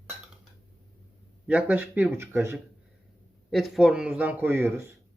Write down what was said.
Yaklaşık 1,5 kaşık et formumuzdan koyuyoruz.